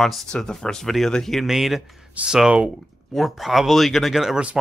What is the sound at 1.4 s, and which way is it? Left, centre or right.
Speech, centre.